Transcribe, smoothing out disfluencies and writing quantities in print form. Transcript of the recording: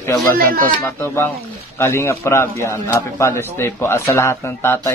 Kuya Val Santos Matubang, Kalingap Rab, yan. Happy Father's Day po. At sa lahat ng tatay.